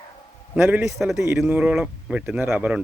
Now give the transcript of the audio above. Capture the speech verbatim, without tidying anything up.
നിലവിൽ ഈ സ്ഥലത്ത് ഇരുന്നൂറോളം വെട്ടുന്ന റബ്ബറുണ്ട്.